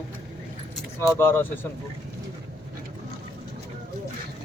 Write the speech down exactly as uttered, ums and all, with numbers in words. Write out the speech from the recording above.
Husnabad bar అసోసియేషన్కు.